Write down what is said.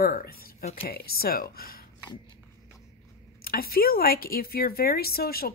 Birth. Okay, so I feel like if you're a very social